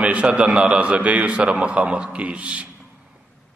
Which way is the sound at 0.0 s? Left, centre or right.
Right.